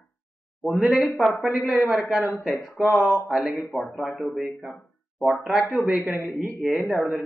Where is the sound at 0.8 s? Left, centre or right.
Centre.